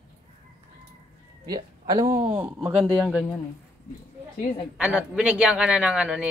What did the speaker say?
Yeah, alam mo, maganda yung ganyan eh. Sige, Ano, binigyan ka na ng ano ni.